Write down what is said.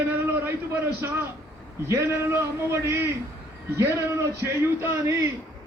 నెలలో రైతు భరోసా, ఏ నెలలో అమ్మఒడి, ఏ నెలలో చేయూత అని.